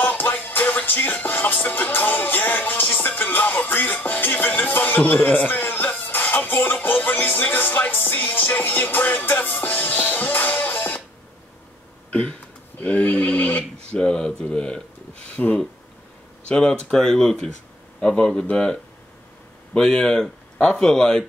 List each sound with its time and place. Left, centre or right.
0.3 s music: left
3.2 s speech: left
9.7 s music: left
12.1 s a sound: centre
13.0 s sheep: left
13.8 s speech: centre